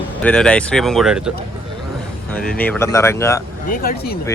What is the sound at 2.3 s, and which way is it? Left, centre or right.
Speech, centre.